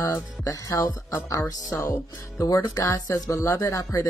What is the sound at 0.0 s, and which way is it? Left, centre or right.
Speech, left.